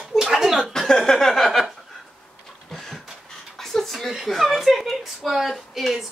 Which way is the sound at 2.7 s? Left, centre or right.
Centre.